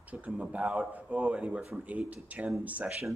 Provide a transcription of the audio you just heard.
Took them about, anywhere from 8 to 10 sessions.